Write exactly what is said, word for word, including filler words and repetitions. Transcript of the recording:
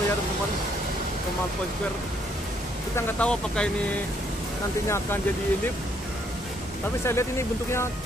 Ya teman-teman, ke Malfoy Square. Kita nggak tahu apakah ini nantinya akan jadi lift. Tapi saya lihat ini bentuknya.